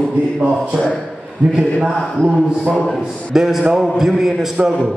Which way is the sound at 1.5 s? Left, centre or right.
Centre.